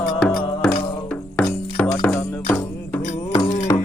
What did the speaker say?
পাষাণ বন্ধু।